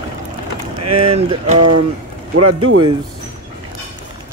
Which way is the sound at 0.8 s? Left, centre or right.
Centre.